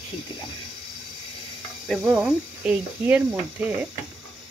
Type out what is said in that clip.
ঘি দিলাম এবং এই ঘিয়ের মধ্যে।